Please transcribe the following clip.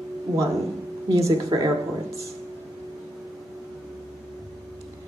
1. Music for Airports.